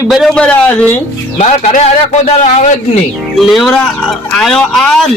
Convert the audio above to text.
બરોબર આવે છે. મારા ઘરે અરે કોઈ દાડો આવે જ નહીં. લેવરા આયો આ.